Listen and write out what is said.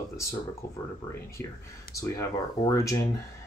Of the cervical vertebrae in here. So we have our origin.